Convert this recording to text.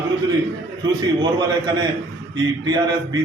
అభివృద్ధిని చూసి ఓర్వలేకనే ఈ టీఆర్ఎస్.